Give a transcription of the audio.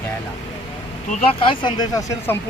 घ्यायला. तुझा काय संदेश असेल संपूर्ण?